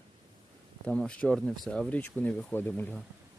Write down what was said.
Там аж чорне все, а в річку не виходить мульга.